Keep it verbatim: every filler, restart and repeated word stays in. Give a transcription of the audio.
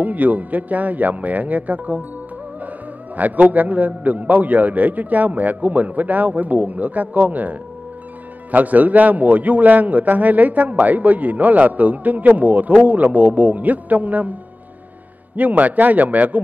Cúng dường cho cha và mẹ nghe các con. Hãy cố gắng lên, đừng bao giờ để cho cha mẹ của mình phải đau phải buồn nữa các con à. Thật sự ra mùa Vu Lan người ta hay lấy tháng bảy bởi vì nó là tượng trưng cho mùa thu, là mùa buồn nhất trong năm. Nhưng mà cha và mẹ của